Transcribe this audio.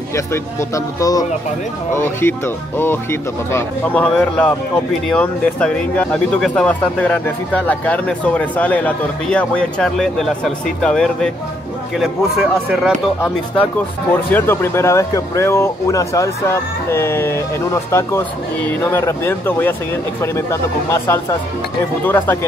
Ya estoy botando todo. Ojito, ojito, papá. Vamos a ver la opinión de esta gringa. Admito que está bastante grandecita, la carne sobresale de la tortilla. Voy a echarle de la salsita verde que le puse hace rato a mis tacos. Por cierto, primera vez que pruebo una salsa en unos tacos y no me arrepiento. Voy a seguir experimentando con más salsas en futuro hasta que